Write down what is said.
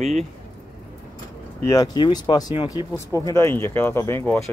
E aqui o espacinho aqui para os porquinhos da Índia, que ela também gosta.